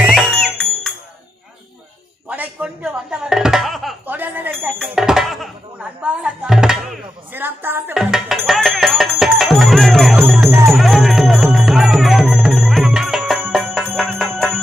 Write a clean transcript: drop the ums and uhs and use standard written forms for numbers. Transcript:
படை கொண்டு வந்தவர்கள் தொடர்ந்து உன் அன்பான காவல் சிறந்தார்ந்து.